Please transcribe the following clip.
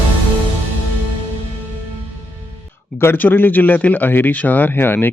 गडचिरोली जिल्ह्यातील अहेरी शहर हे अनेक